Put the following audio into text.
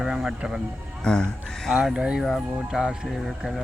ಮಟ್ಟ ಬಂದು. ಆ ದೈವ ಭೂತ ಸೇವಕೆಲ್ಲ.